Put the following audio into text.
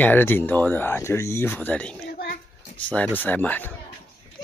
还是挺多的，就是衣服在里面，塞都塞满了。